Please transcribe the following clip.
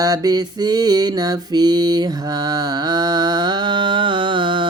লাবিসিনা ফিহা।